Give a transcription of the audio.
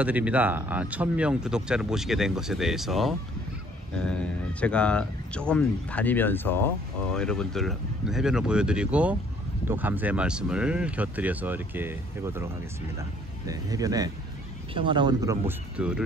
드립니다. 1000명 구독자를 모시게 된 것에 대해서 제가 조금 다니면서 여러분들 해변을 보여드리고 또 감사의 말씀을 곁들여서 이렇게 해보도록 하겠습니다. 네, 해변에 평화로운 그런 모습들을.